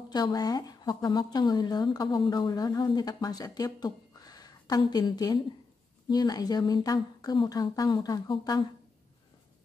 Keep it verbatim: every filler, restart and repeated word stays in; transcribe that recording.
Cho bé hoặc là móc cho người lớn có vòng đầu lớn hơn thì các bạn sẽ tiếp tục tăng tiền tiến như nãy giờ mình tăng, cứ một hàng tăng một hàng không tăng.